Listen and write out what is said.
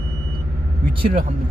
위치를 한번.